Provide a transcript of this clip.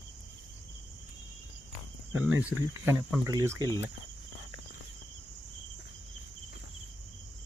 त्यांना नैसर्गिक ठिकाणी आपण रिलीज केलेलं आहे.